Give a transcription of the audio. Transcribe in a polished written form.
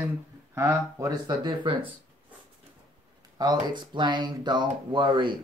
Huh? What is the difference? I'll explain, don't worry.